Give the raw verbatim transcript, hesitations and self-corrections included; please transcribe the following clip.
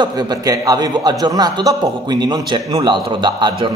Perché avevo aggiornato da poco, quindi non c'è null'altro da aggiornare.